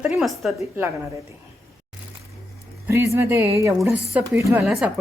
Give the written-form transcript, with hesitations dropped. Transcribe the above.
तरी मस्त लागणार आहे ते. फ्रीजमध्ये एवढंसं पीठ मला सापडलं.